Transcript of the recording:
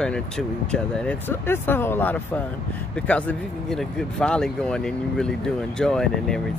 To each other, and it's a whole lot of fun, because if you can get a good volley going, then you really do enjoy it and everything.